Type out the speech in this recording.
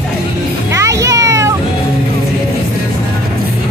Not you!